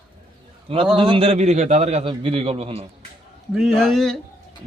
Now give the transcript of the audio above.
তোমরা তো দুদিন ধরে বিড়ি খাই, দাদার কাছে বিড়ির গল্প শোনো। বিড়ি।